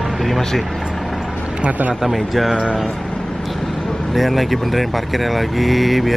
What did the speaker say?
Jadi masih nata-nata meja. Dan lagi benerin parkirnya lagi.